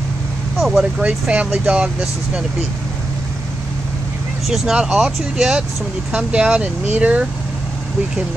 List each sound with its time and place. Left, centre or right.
0.6 s speech: centre
1.0 s speech: centre
4.5 s speech: centre